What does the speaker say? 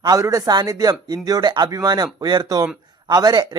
അവരുടെ സാന്നിധ്യം ഇന്ത്യയുടെ അഭിമാനം ഉയർത്തും. അവരെ.